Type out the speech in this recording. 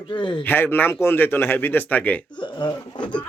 হ্যাঁ, নাম কোন যেত না, হ্যাঁ বিদেশ থাকে।